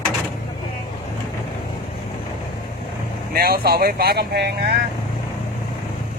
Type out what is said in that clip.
แนวเสาไฟฟ้ากำแพงนะ